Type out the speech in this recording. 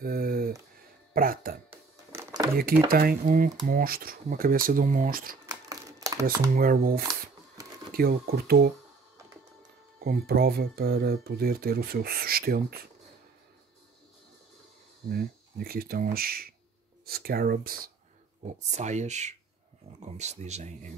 prata. E aqui tem um monstro, uma cabeça de um monstro, parece um werewolf, que ele cortou como prova para poder ter o seu sustento, né? E aqui estão as scarabs, ou saias, como se diz em